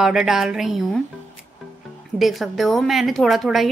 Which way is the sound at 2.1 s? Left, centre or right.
Centre.